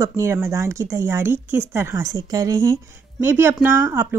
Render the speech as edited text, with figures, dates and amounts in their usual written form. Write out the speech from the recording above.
अपनी रमज़ान की तैयारी किस तरह से कर रहे हैं। मैं भी अपना आप लोग।